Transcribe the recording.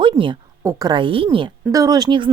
Сьогодні у країні дорожніх.